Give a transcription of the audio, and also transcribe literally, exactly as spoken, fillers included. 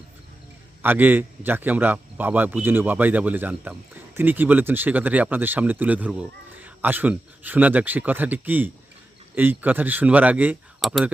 আগে যাকে আমরা বাবা, পূজনীয় বাবাইদা বলে জানতাম, তিনি কি বলেছেন সেই কথাটি আপনাদের সামনে তুলে ধরব। আসুন শোনা যাক সেই কথাটি কি। এই কথাটি শুনবার আগে আপনাদের।